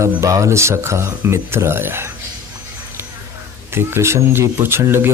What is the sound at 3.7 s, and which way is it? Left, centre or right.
Speech, right.